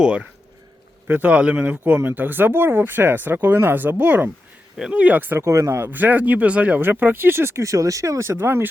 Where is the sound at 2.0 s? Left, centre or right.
Right.